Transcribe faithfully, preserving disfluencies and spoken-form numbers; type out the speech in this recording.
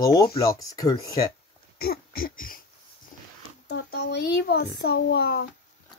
Roblox-Küche. Da, da lieber sauer.